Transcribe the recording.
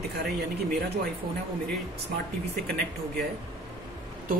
दिखा रहा है, यानी कि मेरा जो आईफोन है वो मेरे स्मार्ट टीवी से कनेक्ट हो गया है। तो